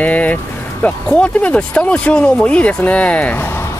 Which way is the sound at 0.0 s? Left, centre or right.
Centre.